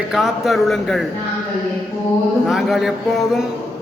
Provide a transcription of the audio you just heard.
காத்தருளுங்கள். நாங்கள் எப்போதும்.